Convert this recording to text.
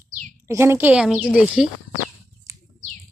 এখানে কে? আমি একটু দেখি।